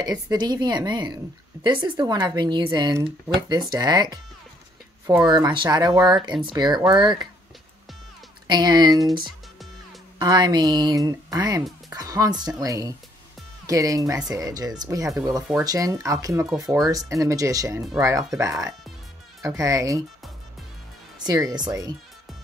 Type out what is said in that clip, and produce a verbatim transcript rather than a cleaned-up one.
It's the Deviant Moon. This is the one I've been using with this deck for my shadow work and spirit work. And I mean, I am constantly getting messages. We have the Wheel of Fortune, Alchemical Force, and the Magician right off the bat. Okay? Seriously.